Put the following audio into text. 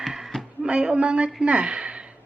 May umangat na.